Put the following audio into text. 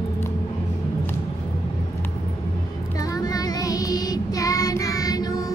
ತಮದೈತ್ಯನನು.